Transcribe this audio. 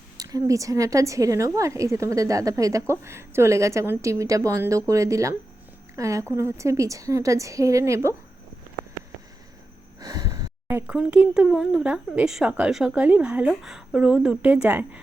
বিছানাটা ঝেড়ে নেবো। আর এই যে তোমাদের দাদাভাই দেখো চলে গেছে, এখন টিভিটা বন্ধ করে দিলাম। আর এখন হচ্ছে বিছানাটা ঝেড়ে নেব। এখন কিন্তু বন্ধুরা বেশ সকাল সকালই ভালো রোদ উঠে যায়।